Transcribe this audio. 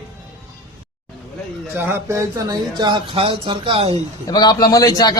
चहा प्यायचा नाही, चहा खायसारखा आहे इथे. हे बघा, आपला मलाई चहा.